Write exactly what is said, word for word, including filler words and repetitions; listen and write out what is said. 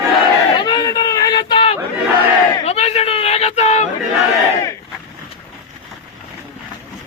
రమేష్ రెడ్డి నాయకత్వం, రమేష్ రెడ్డి నాయకత్వం.